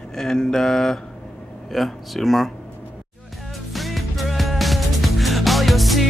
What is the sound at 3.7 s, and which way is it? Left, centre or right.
Music, centre.